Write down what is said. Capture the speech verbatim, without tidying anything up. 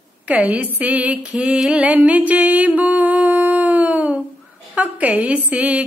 कैसे खेलन जैबू हो कैसे।